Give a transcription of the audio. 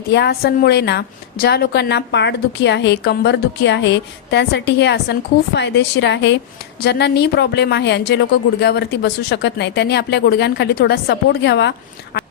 या आसनमुळे ना ज्या लोकांना पाठदुखी आहे, कंबरदुखी आहे, त्यांसाठी हे आसन खूप फायदेशीर आहे. ज्यांना नी प्रॉब्लेम आहे आणि जे लोक गुडघ्यावरती बसू शकत नाही, त्यांनी आपल्या गुडघ्यांखाली थोडा सपोर्ट घ्यावा.